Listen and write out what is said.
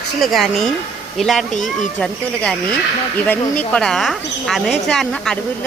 పక్షులు కానీ ఇలాంటి ఈ జంతువులు కానీ ఇవన్నీ కూడా అమెజాన్ అడవుల్లో.